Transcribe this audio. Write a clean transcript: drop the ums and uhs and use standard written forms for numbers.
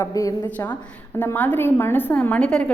அப்படி இருந்துச்சாம். அந்த மாதிரி மனிதர்கள்.